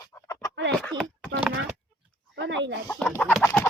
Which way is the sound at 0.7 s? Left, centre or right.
Centre.